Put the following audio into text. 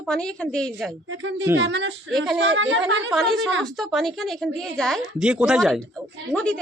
পানি এখান দিয়ে যায়। এখান দিয়ে যায়, মানে এখানে পানি, সমস্ত পানি এখান দিয়ে যায়। দিয়ে কোথায় যায়? নদীতে।